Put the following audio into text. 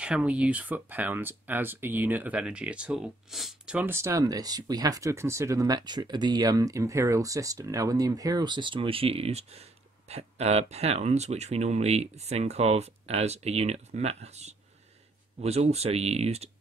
Can we use footpounds as a unit of energy at all? To understand this, we have to consider the imperial system. Now, when the imperial system was used, pounds, which we normally think of as a unit of mass, was also used